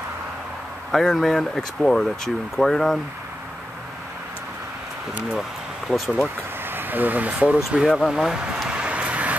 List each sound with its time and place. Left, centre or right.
0.9 s speech: centre
5.9 s speech: left
6.7 s speech: right; by 8.0 s centre
8.1 s a sound: centre